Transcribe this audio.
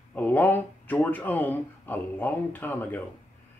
George Ohm, a long time ago.